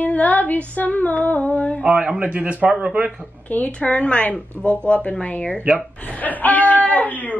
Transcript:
Love you some more. All right, I'm going to do this part real quick. Can you turn my vocal up in my ear? Yep. That's easy for you.